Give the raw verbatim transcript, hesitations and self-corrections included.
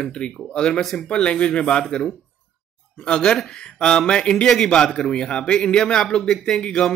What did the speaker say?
Country को। अगर मैं सिंपल लैंग्वेज में बात करूं, अगर आ, मैं इंडिया की बात करूं, यहाँ पे इंडिया में आप लोग देखते हैं कि गवर्नमेंट।